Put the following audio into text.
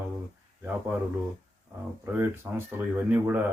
వ్యాపారులు, ప్రైవేట్ సంస్థలు ఇవన్నీ కూడా.